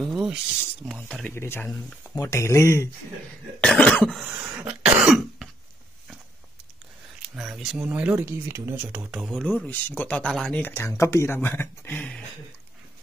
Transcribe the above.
Wis montor iki jan modele. Nah, wis ngono ae, Lur, iki videone aja dawa-dawa, Lur, wis engko totalane gak jangkep iki tambahan.